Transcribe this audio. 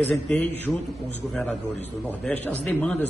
Apresentei, junto com os governadores do Nordeste, as demandas.